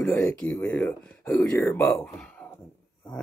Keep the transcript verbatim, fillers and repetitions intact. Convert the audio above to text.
Who the heck you is? Who's your boss? I